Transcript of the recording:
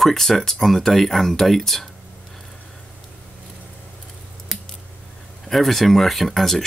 Quickset on the day and date. Everything working as it